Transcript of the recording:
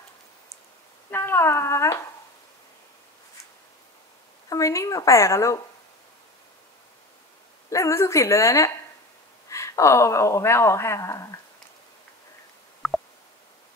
น่ารัก ทำไมนิ่งแปลกๆอะลูก เริ่มรู้สึกผิดเลยนะเนี่ย โอ้โอ้แม่ออกให้ค่ะ